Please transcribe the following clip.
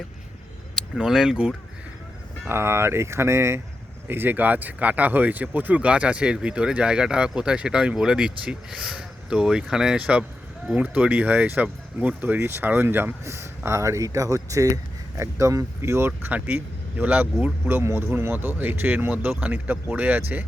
নলেন গুড়। আর এখানে এই যে গাছ কাটা হয়েছে, প্রচুর গাছ আছে এর ভিতরে। জায়গাটা কোথায় সেটা আমি বলে দিচ্ছি। তো এখানে সব গুড় তৈরি হয়, সব গুড় তৈরির সরঞ্জাম। আর এইটা হচ্ছে একদম পিওর খাঁটি ঝোলা গুড়, পুরো মধুর মতো। এই ট্রের মধ্যেও খানিকটা পড়ে আছে।